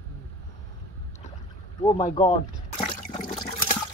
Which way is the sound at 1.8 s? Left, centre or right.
Centre.